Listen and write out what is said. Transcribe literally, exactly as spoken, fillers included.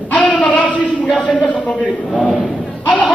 Ala na rasi sumu ya sen bɛ sɔrɔ bi. Ala.